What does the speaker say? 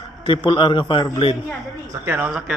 Triple R nga Fireblade. Sakyan, ako sakyan.